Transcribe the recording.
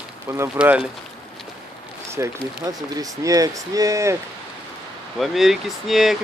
Понабрали всякие. А смотри, снег, снег. В Америке снег.